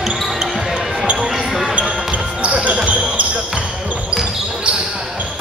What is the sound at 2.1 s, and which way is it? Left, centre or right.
Basketball bounce, right.